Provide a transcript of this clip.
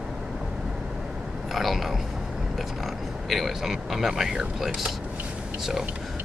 I don't know if not. Anyways, I'm at my hair place. So.